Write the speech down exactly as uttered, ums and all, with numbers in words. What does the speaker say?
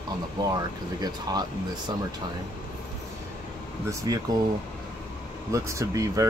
on the bar because it gets hot in the summertime. This vehicle looks to be very